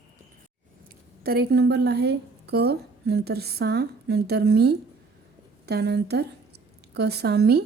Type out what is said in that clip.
तर 1 नंबरला आहे क, नंतर सा, नंतर मी, त्यानंतर कसामी.